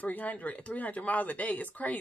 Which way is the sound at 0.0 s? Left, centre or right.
Left.